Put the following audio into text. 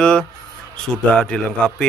Sudah dilengkapi.